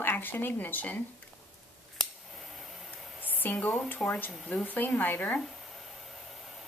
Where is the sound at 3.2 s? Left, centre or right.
Left.